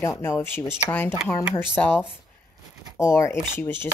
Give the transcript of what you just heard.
Don't know if she was trying to harm herself or if she was just